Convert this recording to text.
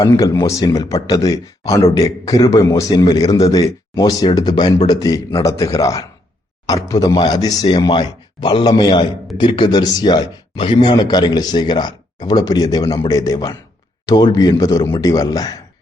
கண்கள் மோசேயின் மேல் பட்டது. ஆண்டவருடைய கிருபை மோசேயின் மேல் இருந்தது. மோசே எடுத்து பயன்படுத்தி நடத்துகிறார். அற்புதமாய், அதிசயமாய், வல்லமையாய், தீர்க்கதரிசியாய் மகிமையான காரியங்களை செய்கிறார். எவ்வளவு பெரிய தேவன் நம்முடைய தேவன். தோல்வி என்பது ஒரு முடிவு அல்ல.